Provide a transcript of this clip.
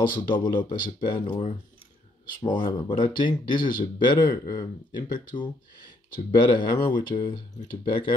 Also double up as a pen or small hammer. But I think this is a better impact tool. It's a better hammer with the back.